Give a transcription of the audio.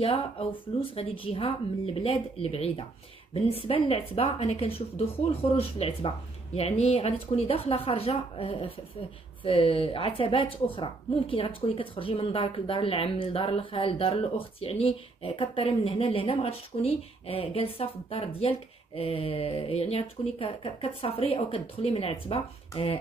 أو فلوس غادي تجيها من البلاد البعيدة. بالنسبة للعتبه أنا كنشوف دخول خروج في العتبة، يعني غادي تكوني داخله خارجه في عتبات أخرى. ممكن غتكوني كتخرجي من دارك لدار العم، لدار الخال، لدار الأخت، يعني كطيري من هنا لهنا، ما غاديش تكوني جالسة في الدار ديالك، يعني غتكوني كتسافري او كتدخلي من العتبة.